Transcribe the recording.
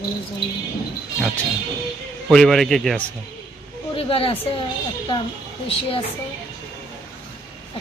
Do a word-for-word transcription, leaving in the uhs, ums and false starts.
বোনের জন্য। আচ্ছা, পরিবারে কে কে আছে? পরিবার আছে, একটা পিসি আছে।